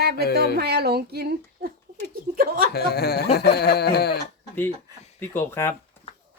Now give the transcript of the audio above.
ไปต้มให้อาหลงกิน ไปกินกับอาหลง พี่กบครับ